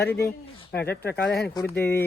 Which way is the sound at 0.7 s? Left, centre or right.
Left.